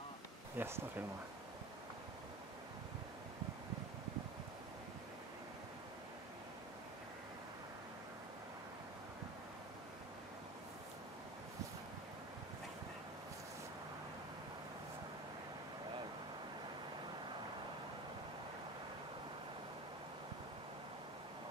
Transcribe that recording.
Yes, da filmer jeg.